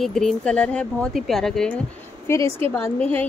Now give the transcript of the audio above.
ये green colour है, बहुत ही प्यारा ग्रीन है। फिर इसके बाद में है।